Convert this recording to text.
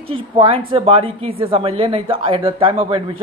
चीज पॉइंट से बारीकी से समझ ले, नहीं तो at the time of admission.